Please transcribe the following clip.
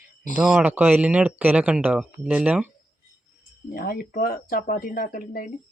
ഇത് ഓടക്കോയിലിന് എടുക്കലൊക്കെ ഉണ്ടോ? ഇല്ലല്ലോ. ഞാൻ ഇപ്പോൾ ചപ്പാത്തി ഉണ്ടാക്കലുണ്ടായിന്.